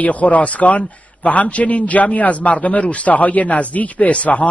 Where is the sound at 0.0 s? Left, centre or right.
Left.